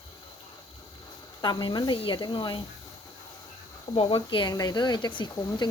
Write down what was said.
ตำให้มันละเอียดจักหน่อย เขาบอกว่าแกงได้เลย จักสิขมจั่ง